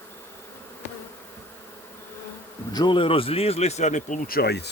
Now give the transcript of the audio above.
Бджоли розлізлися, не виходить.